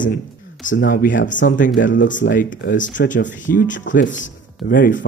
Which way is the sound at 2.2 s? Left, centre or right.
Left.